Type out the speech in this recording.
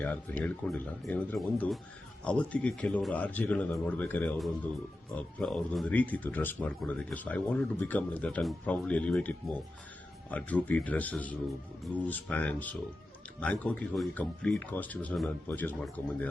ಯಾರ ಹೇಳ್ಕೊಂಡಿಲ್ಲ. ಏನಂದ್ರೆ, ಒಂದು ಅವತ್ತಿಗೆ ಕೆಲವರು ಆರ್ಜೆಗಳನ್ನ ನೋಡ್ಬೇಕಾದ್ರೆ ಅವ್ರದ್ದೊಂದು ರೀತಿ ಇತ್ತು ಡ್ರೆಸ್ ಮಾಡ್ಕೊಳ್ಳೋದಕ್ಕೆ. So I wanted to become like that and probably elevate it more. ಆ ಡ್ರೂಪಿ dresses, loose pants. ಬ್ಯಾಂಕಾಕಿಗೆ ಹೋಗಿ ಕಂಪ್ಲೀಟ್ ಕಾಸ್ಟ್ಯೂಮ್ಸ್ ನಾನು ಪರ್ಚೇಸ್ ಮಾಡ್ಕೊಂಡ್ಬಂದೆ.